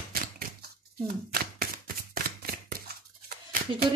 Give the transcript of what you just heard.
Își